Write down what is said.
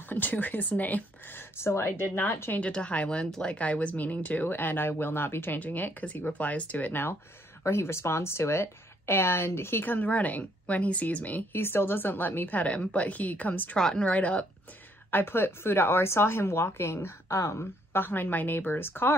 To his name. So I did not change it to Highland like I was meaning to, and I will not be changing it because he replies to it now, or he responds to it, and he comes running when he sees me. He still doesn't let me pet him, but he comes trotting right up. I put food out, or I saw him walking behind my neighbor's car.